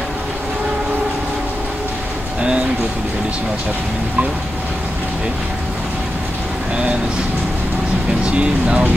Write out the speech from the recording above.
And go to the additional setting in here. Okay, and as you can see, now we